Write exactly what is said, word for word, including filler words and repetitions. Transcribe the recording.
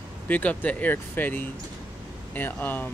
Big up to Eric Fetty and um.